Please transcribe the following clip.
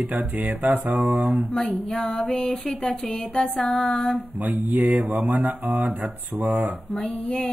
मय्यावेशितचेतसा। मय्येव मन आधत्स्व।